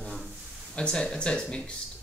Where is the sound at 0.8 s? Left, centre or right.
Centre.